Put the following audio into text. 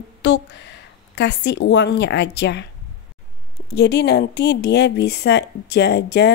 Untuk kasih uangnya aja. Jadi nanti dia bisa jajan.